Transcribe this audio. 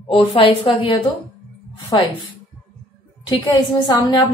और 5 का किया तो 5। ठीक है, इसमें सामने आप।